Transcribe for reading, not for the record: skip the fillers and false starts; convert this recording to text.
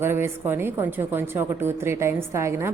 వేసుకొని కొంచెం కొంచెం ఒక 2-3 టైమ్స్ తాగినా.